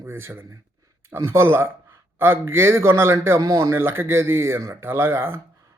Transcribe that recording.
వేశాడని. అందువల్ల ఆ గేదె కొనాలంటే అమ్మో నేను లక్క గేది అన్నట్టు. అలాగా.